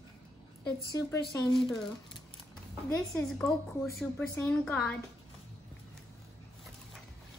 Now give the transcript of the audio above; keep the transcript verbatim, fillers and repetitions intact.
It's Super Saiyan Blue. This is Goku Super Saiyan God.